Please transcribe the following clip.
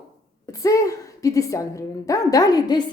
Це 50 гривень. Да? Далі йде.